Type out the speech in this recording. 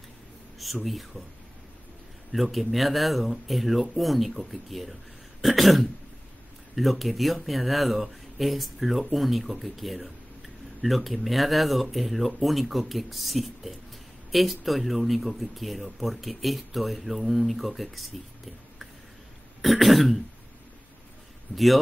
Su Hijo. Lo que me ha dado es lo único que quiero. Lo que Dios me ha dado es lo único que quiero. Lo que me ha dado es lo único que existe. Esto es lo único que quiero, porque esto es lo único que existe. Dios.